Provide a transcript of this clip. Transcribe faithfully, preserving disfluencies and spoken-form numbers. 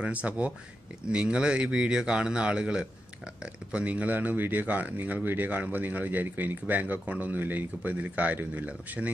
Friends, അപ്പോൾ നിങ്ങൾ ഈ വീഡിയോ കാണുന്ന ആളുകൾ, ഇപ്പോൾ നിങ്ങളാണ് വീഡിയോ കാ നിങ്ങൾ വീഡിയോ കാണുമ്പോൾ നിങ്ങൾ വിചാരിക്കും എനിക്ക് ബാങ്ക് അക്കൗണ്ടൊന്നുമില്ല, എനിക്കിപ്പോൾ ഇതിൽ കാര്യമൊന്നുമില്ല. പക്ഷേ.